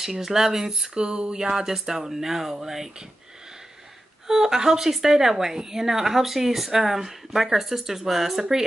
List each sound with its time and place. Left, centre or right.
0.0 s a woman's voice: centre
0.9 s a woman's voice: right
4.3 s a woman's voice: centre